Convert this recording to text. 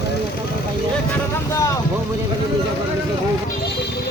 বউ মরে গেলে।